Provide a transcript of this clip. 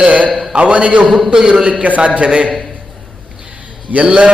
ಅವನಿಗೆ ಹುಟ್ಟು ಇರಲಿಕ್ಕೆ ಸಾಧ್ಯವೇ? ಎಲ್ಲರ.